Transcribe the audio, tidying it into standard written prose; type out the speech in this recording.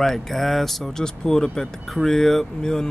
Right, guys, so just pulled up at the crib. Meal.